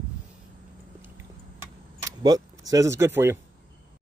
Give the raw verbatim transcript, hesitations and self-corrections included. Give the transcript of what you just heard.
But it says it's good for you.